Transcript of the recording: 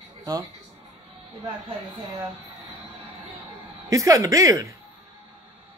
Huh? He about to cut his hair. He's cutting the beard.